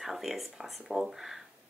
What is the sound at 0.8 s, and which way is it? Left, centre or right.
Speech, centre.